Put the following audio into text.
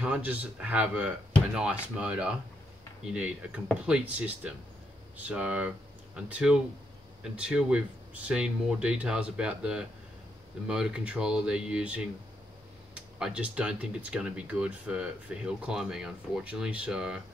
Can't just have a nice motor, you need a complete system. So until we've seen more details about the motor controller they're using, I just don't think it's going to be good for hillclimbing, unfortunately. So